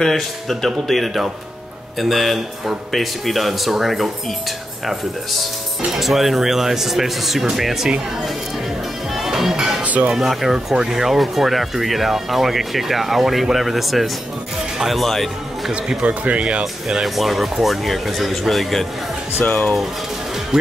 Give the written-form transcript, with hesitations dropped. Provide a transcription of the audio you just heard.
Finish the double data dump, and then we're basically done. So we're gonna go eat after this. So I didn't realize this place is super fancy. So I'm not gonna record in here. I'll record after we get out. I don't wanna get kicked out. I wanna eat whatever this is. I lied because people are clearing out and I wanna record in here because it was really good. So.